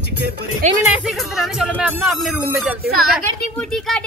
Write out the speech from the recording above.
इन्होंने ऐसे ही करते रहना। चलो मैं अपना अपने रूम में चलती हूँ। सागर दी बूटी।